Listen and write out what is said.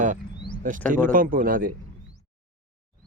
Steel పంపు నాది.